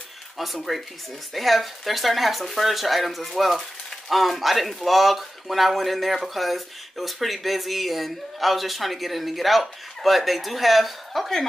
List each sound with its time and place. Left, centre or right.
0.4 s a man's voice: centre